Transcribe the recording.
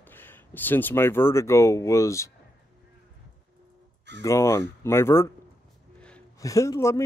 Since my vertigo was gone. Let me.